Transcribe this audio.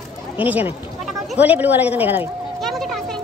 ये नहीं चाहिए हमें। वो ले ब्लू वाला जो तुमने देखा था अभी। यार मुझे।